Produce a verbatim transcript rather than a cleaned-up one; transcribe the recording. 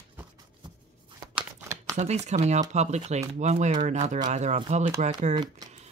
Something's coming out publicly, one way or another, either on public record,